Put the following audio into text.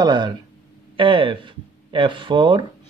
Color. F. F for.